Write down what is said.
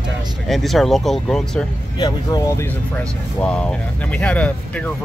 Fantastic. And these are local grown, sir? Yeah, we grow all these in Fresno. Wow. Yeah. And then we had a bigger